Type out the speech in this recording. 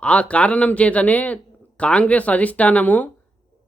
ఆ కారణం చేతనే కాంగ్రెస్ అధిష్టానము.